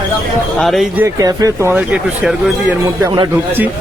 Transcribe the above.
আর এই যে ক্যাফে তোমাদেরকে একটু শেয়ার করে দিই, এর মধ্যে আমরা ঢুকছি।